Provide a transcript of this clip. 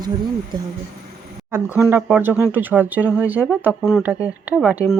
ঝরিয়ে নিতে হবে। আধ ঘন্টা পর যখন একটু ঝরঝরে হয়ে যাবে তখন ওটাকে একটা বাটির।